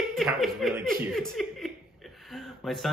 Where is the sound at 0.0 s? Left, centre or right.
Centre.